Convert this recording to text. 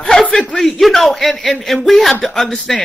Perfectly, you know, and we have to understand.